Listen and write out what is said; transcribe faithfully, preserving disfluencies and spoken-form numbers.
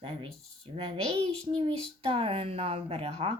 Величні міста на берегах.